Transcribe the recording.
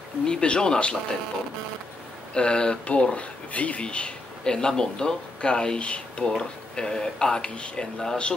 Ni bezonas la tempon por vivi en la mondo kaj por agi en la